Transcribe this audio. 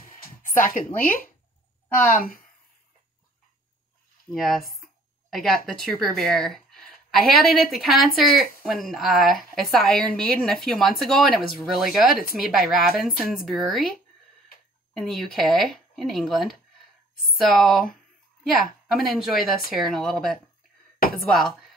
Secondly, yes, I got the Trooperbeer. I had it at the concert when I saw Iron Maiden a few months ago, and it was really good. It's made by Robinson's Brewery in the UK, in England. So, yeah, I'm going to enjoy this here in a little bit as well.